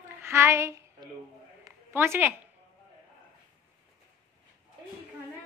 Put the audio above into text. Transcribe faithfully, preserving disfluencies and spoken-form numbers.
हाय, hello, पहुंच गए?